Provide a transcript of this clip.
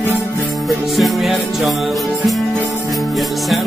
Pretty soon we had a child. Yeah, the sound.